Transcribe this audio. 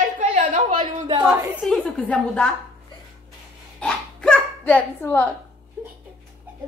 Escolheu, não pode mudar. Posso sim, se eu quiser mudar. Deve-se logo.